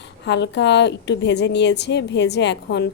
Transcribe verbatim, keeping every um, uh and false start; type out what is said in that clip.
হালকা একটু ভেজে নিয়েছে। ভেজে এখন।